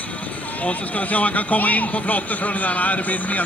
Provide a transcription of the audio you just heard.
Och så ska vi se om han kan komma in på Flotte från det där. Nej, det blir.